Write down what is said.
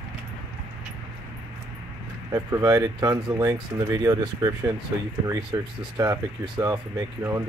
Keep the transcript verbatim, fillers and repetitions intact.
I've provided tons of links in the video description so you can research this topic yourself and make your own.